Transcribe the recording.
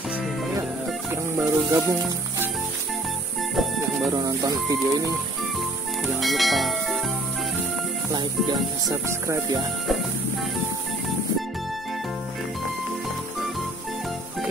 Yang baru gabung, yang baru nonton video ini, jangan lupa like dan subscribe ya. Oke.